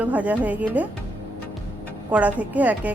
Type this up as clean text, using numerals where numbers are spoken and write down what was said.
ভাজা হয়ে গেলে কড়া থেকে একে।